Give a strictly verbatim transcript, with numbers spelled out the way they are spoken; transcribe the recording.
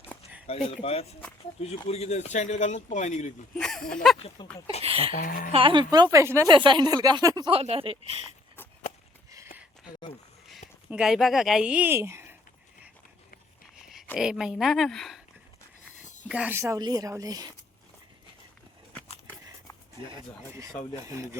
काय झालं पायात? तुझी पोरगी तर सँडल घालूनच पोहाय निघली होती. मला चप्पल घाल. आम्ही प्रोफेशनल आहे, सँडल घालून पोहणार आहे. गाई बघा गाई. ए महिना गार सावली रावले. एका झाडाची सावली असून.